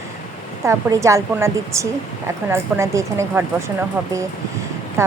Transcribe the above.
তারপরে যে আলপনা দিচ্ছি, এখন আলপনা দিয়ে এখানে ঘট বসানো হবে।